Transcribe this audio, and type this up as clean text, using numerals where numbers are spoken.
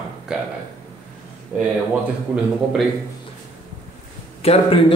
Caralho. Water cooler não comprei. Quero prender.